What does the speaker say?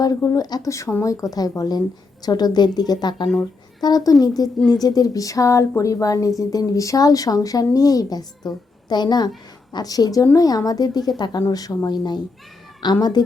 পরিবারগুলো এত সময় কোথায় বলেন ছোটদের দিকে তাকানোর? তারা তো নিজেদের বিশাল পরিবার, নিজেদের বিশাল সংসার নিয়েই ব্যস্ত, তাই না? আর সেই জন্যই আমাদের দিকে তাকানোর সময় নাই। আমাদের।